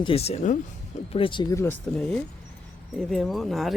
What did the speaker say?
చేశాను, ఇప్పుడే చిగుర్లు వస్తున్నాయి. ఇదేమో నార.